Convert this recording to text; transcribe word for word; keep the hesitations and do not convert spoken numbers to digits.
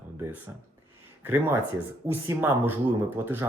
Одеса. Кремація з усіма можливими платежами.